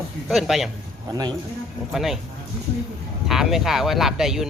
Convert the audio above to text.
เอิ้นปลาหยัง ปลาใน ปลาใน ถามแม่ค้าว่าลาบได้อยู่